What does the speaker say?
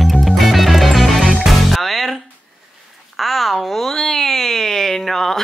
A ver. Ah, bueno.